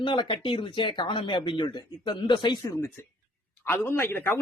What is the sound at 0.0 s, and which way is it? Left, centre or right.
Speech, left.